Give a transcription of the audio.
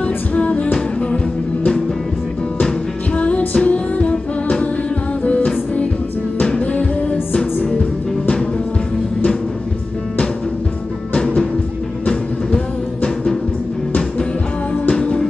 Time at home, catching up on all those things we missed since you've been gone. Well, we all know.